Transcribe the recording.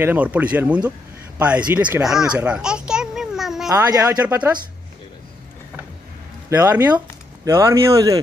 Es la mejor policía del mundo para decirles que la dejaron encerrada. Es que mi mamá. Ah, ¿ya va a echar para atrás? ¿Le va a dar miedo? ¿Le va a dar miedo?